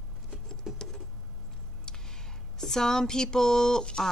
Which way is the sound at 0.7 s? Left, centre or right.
Centre.